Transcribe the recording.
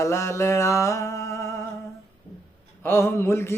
लळा. अहो मुलगी.